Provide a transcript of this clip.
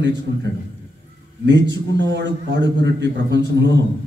నేర్చుకుంటాడు. నేర్చుకున్నవాడు పాడుకున్నట్టు ఈ ప్రపంచంలో.